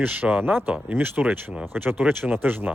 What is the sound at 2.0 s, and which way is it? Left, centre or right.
Speech, right.